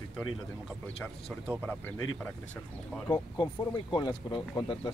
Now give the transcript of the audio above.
Historia y lo tenemos que aprovechar, sobre todo para aprender y para crecer como jugadores. Conforme con las contrataciones.